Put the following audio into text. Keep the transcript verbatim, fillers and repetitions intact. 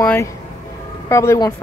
Why? Probably won't.